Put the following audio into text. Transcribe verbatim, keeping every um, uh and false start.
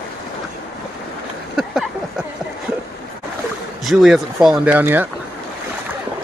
Julie hasn't fallen down yet.